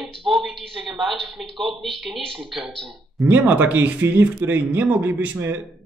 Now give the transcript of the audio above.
Wo wir diese Gemeinschaft mit Gott nicht genießen könnten. Nie ma takiej chwili, w której nie moglibyśmy